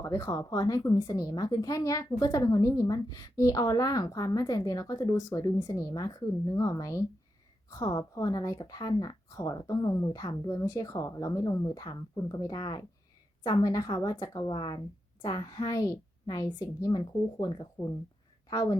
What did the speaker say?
ไปขอพรให้คุณมีเสน่ห์มากขึ้นแค่นี้คุณก็จะเป็นคนที่มีออร่าของความมั่นใจในตัวเองแล้วก็จะดูสวยดูมีเสน่ห์มากขึ้นนึกออกไหม ขอพรอะไรกับท่านน่ะ ขอเราต้องลงมือทำด้วยไม่ใช่ขอเราไม่ลงมือทำคุณก็ไม่ได้ จำไว้นะคะว่าจักรวาลจะให้ในสิ่งที่มันคู่ควรกับคุณ ถ้าวัน